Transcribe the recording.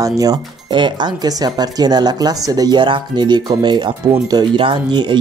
Ragno e anche se appartiene alla classe degli aracnidi come appunto i ragni e